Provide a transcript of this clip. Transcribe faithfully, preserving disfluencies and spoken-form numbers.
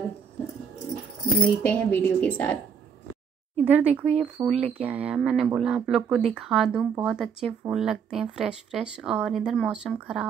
मिलते हैं वीडियो के साथ। इधर देखो ये फूल लेके आया है, मैंने बोला आप लोग को दिखा दूं, बहुत अच्छे फूल लगते हैं फ्रेश फ्रेश। और इधर मौसम ख़राब।